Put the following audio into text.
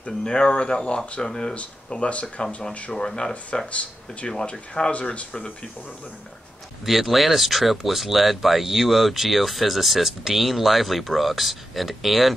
The narrower that lock zone is, the less it comes on shore, and that affects the geologic hazards for the people that are living there. The Atlantis trip was led by UO geophysicist Dean Lively Brooks and Ann.